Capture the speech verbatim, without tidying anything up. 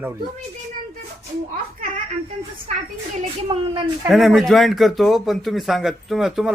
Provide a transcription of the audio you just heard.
तुम्ही ते नंतर ऑफ करा आणि त्यांचं स्टार्टिंग केलं की मग नंतर नाही नाही मी जॉईंट करतो, पण तुम्ही सांगा, तुम्हाला तुम्हाला.